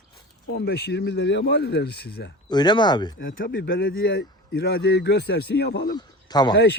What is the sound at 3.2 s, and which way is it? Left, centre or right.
A man's voice, left.